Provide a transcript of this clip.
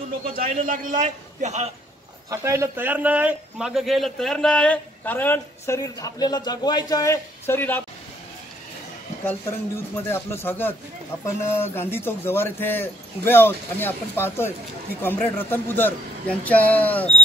लोक जायला लागलेलं आहे, ते हटायला तयार नाही, मागं घ्यायला तयार नाही आहे, कारण शरीर आपल्याला जगवायचं आहे. शरीर. कालतरंग न्यूजमध्ये आपलं स्वागत. आपण गांधी चौक जव्हार येथे उभे आहोत आणि आपण पाहतोय की कॉम्रेड रतन बुदर यांच्या.